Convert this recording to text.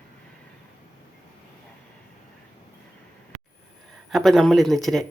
അപ്പം നമ്മൾ ഇന്ന് ഇച്ചിരി